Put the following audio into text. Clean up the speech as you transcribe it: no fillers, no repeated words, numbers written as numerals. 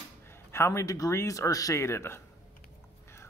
How many degrees are shaded?